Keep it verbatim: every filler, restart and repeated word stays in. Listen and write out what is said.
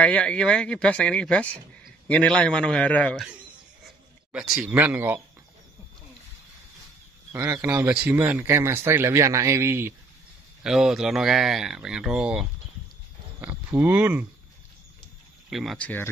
Kayak iki wae iki Bas, ngene iki Bas. Ngene lah ya Manohara. Mbah Jiman kok. Ora kenal Mbah Jiman, kae Mas Tri lha wi anake wi. Oh, delono kae, pengen ro. Babun. Lima jari.